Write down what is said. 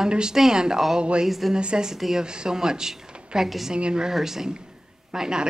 Understand always the necessity of so much practicing and rehearsing. Might not.